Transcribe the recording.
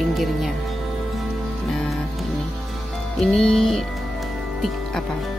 Pinggirnya. Nah, ini apa?